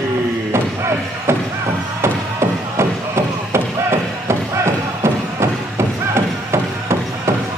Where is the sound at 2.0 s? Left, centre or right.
Right.